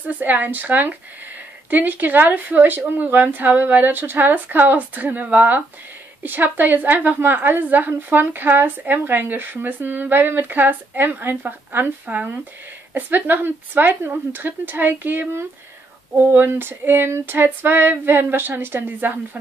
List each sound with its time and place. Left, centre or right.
0.2 s a woman's voice: right
16.3 s female singing: right